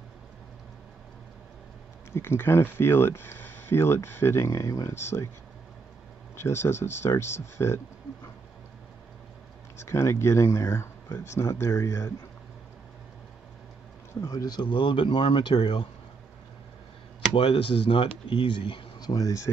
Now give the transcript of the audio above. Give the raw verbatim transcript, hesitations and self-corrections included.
You can kind of feel it, feel it fitting, eh, when it's like just as it starts to fit. It's kind of getting there, but it's not there yet. So just a little bit more material. That's why this is not easy. That's why they say